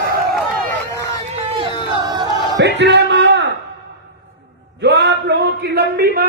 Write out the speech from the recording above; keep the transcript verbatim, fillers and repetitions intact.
पिछले माह जो आप लोगों की लंबी।